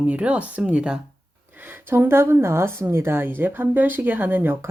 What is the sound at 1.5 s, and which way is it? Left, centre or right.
Speech, right.